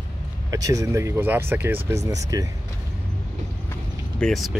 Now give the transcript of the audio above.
अच्छी ज़िंदगी गुजार सके इस बिज़नेस के बेस पे।